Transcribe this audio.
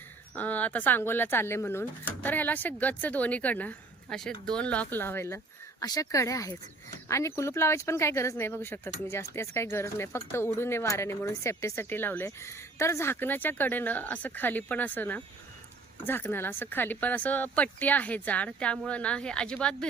आता सांगोला चालले म्हणून. तर ह्याला असे गच्च दोन्हीकडनं असे दोन लॉक लावायला अशा कड्या आहेत आणि कुलूप लावायची पण काही गरज नाही. बघू शकता तुम्ही, जास्त याच काही गरज नाही, फक्त उडू नये वाऱ्याने म्हणून सेफ्टीसाठी लावले. तर झाकणाच्या कडेनं असं खाली पण असं ना, झाकणाला असं खाली पण असं पट्टी आहे जाड, त्यामुळं ना हे अजिबात.